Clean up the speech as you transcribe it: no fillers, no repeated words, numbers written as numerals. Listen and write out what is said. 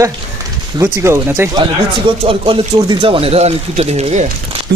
गुच्चीको हुन चाहिँ। अनि गुच्चीको कसले चोरिदिन्छ भनेर अनि पिट्टो देखेको के।